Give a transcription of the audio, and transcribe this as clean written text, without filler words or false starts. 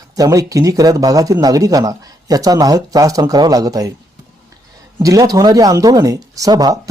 त्यामुळे किनी कर्यात भागातील नागरिकांना याचा नाहक त्रास सहन करावा लागत आहे. जिल्ह्यात होणारी आंदोलने, सभा.